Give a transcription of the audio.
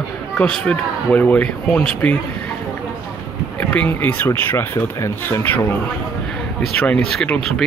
Gosford, Woy Woy, Hornsby, Epping, Eastwood, Strathfield and Central. This train is scheduled to be